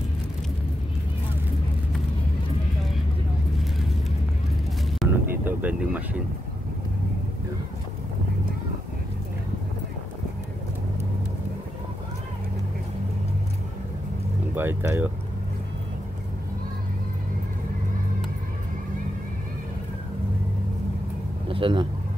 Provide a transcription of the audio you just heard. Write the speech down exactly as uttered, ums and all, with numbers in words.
Ano dito, vending machine. Magbayad tayo. Nasaan na?